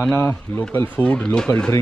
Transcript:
खाना, local food, local drink.